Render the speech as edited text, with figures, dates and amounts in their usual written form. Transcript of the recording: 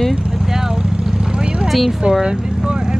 Nu 10 voor.